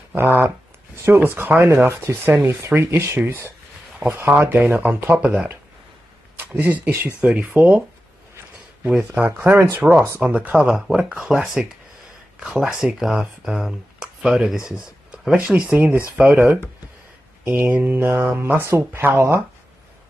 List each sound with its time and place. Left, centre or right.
0.1 s speech: right
6.3 s speech: right
8.8 s speech: centre
9.2 s speech: right; by 11.6 s centre
12.7 s speech: centre; by 19.4 s right